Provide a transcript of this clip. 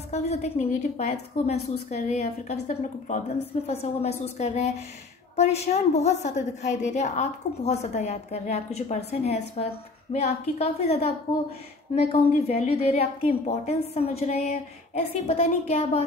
काफ़ी ज़्यादा एक नेगेटिव वाइब्स को महसूस कर रहे हैं या फिर काफ़ी ज़्यादा अपने को प्रॉब्लम्स में फंसा हुआ महसूस कर रहे हैं, परेशान बहुत ज़्यादा दिखाई दे रहे हैं, आपको बहुत ज़्यादा याद कर रहे हैं। आपके जो पर्सन है इस वक्त में आपकी काफ़ी ज़्यादा आपको मैं कहूँगी वैल्यू दे रहे हैं, आपकी इंपॉर्टेंस समझ रहे हैं। ऐसी पता नहीं क्या बात।